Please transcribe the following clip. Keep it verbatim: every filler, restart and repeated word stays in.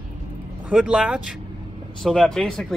Hood latch, so that basically